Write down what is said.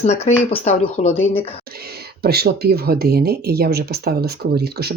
Накрию, поставлю в холодильник. Пройшло півгодини, і я вже поставила сковорідку, щоб